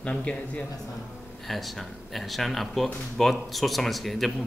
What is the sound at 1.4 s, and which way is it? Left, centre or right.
Speech, centre.